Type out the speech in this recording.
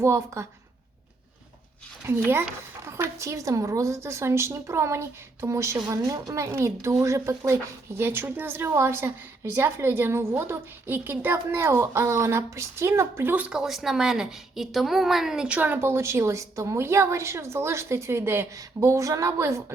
Вовка. Я хотів заморозити сонячні промені, тому що вони мені дуже пекли. Я чуть не зривався, взяв льодяну воду і кидав небо, але вона постійно плюскалась на мене, і тому в мене нічого не вийшло. Тому я вирішив залишити цю ідею, бо вже набив.